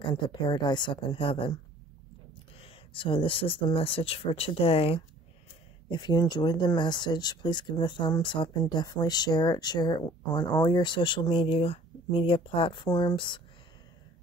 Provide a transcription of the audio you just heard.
Unto paradise up in heaven. So this is the message for today. If you enjoyed the message, please give it a thumbs up and definitely share it. Share it on all your social media platforms.